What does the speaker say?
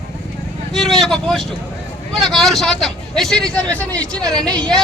21 post మనకు 6% SC reservation ఇచ్చినారని ఏ.